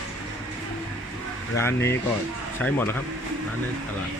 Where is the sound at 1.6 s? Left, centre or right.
Centre.